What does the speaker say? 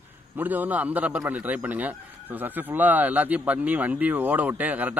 முடிஞ்ச அந்த rubber pant try பண்ணுங்கள். ஸோ சக்ஸஸ்ஃபுல்லாக எல்லாத்தையும் பண்ணி வண்டி ஓட விட்டு கரெக்டாக.